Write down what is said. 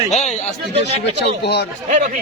ঈদের শুভেচ্ছা উপহার।